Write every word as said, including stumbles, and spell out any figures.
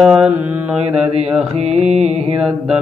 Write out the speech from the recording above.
عن عدد أخيه رد.